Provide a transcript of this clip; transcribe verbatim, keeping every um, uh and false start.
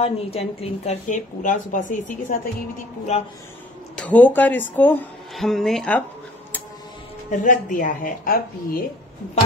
Neat and clean करके पूरा सुबह से इसी के साथ लगी हुई थी, पूरा धोकर इसको हमने अब रख दिया है। अब ये।